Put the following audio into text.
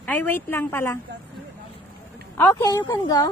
Ay, wait lang pala. Okay, you can go.